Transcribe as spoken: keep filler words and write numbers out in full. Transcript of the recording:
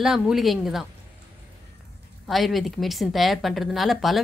மூலிகைங்க தான். Ayurvedic medicine தயார் பண்ணுறதுனால பல.